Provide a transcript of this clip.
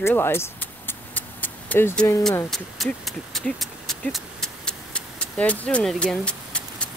Realized it was doing the there, it's doing it again.